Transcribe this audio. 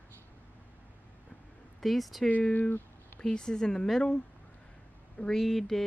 These two pieces in the middle redid.